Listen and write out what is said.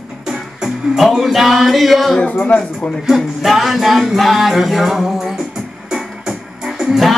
Oh, Nadia. Zonna ziconnecting. Na na Nadia.